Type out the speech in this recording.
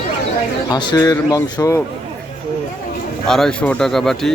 হাঁসের মাংস 250 টাকা বাটি।